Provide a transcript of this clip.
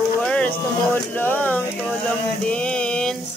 Viewers, tumulong, tulong din.